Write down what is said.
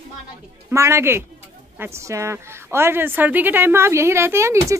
माणा के। अच्छा, और सर्दी के टाइम में आप यहीं रहते हैं या नीचे?